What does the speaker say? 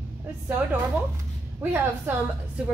It's so adorable. We have some super